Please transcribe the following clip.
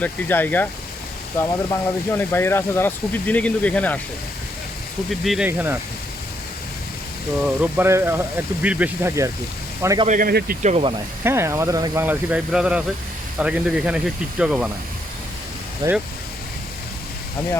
একটি জায়গা। তো আমাদের বাংলাদেশি অনেক ভাইয়েরা আছে যারা ছুটির দিনে কিন্তু এখানে আসে, ছুটির দিনে এখানে আসে। তো রোববারে একটু ভিড় বেশি থাকে আর কি। অনেকে আবার এখানে এসে টিকটকও বানায়। হ্যাঁ, আমাদের অনেক বাংলাদেশি ভাই ব্রাদার আছে, তারা কিন্তু এখানে এসে টিকটকও বানায়। যাই হোক, আমি।